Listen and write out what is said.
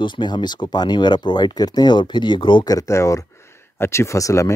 तो उसमें हम इसको पानी वगैरह प्रोवाइड करते हैं और फिर ये ग्रो करता है और अच्छी फसल हमें।